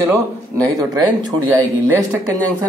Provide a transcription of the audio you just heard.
चलो नहीं तो ट्रेन छूट जाएगी। लेस्ट कंजंक्शन।